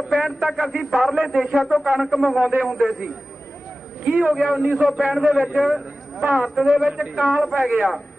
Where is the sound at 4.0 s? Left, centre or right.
Right.